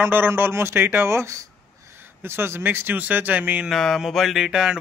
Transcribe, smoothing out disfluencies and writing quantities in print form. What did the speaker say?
Around almost 8 hours. This was mixed usage, I mean mobile data and